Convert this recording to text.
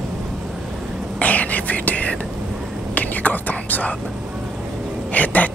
And if you did, can you go thumbs up? Hit that.